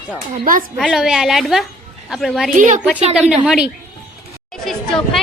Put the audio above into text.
બસ. હાલો, હવે આ લાડવા આપણે વારી લઈએ, પછી તમને મળી. જો.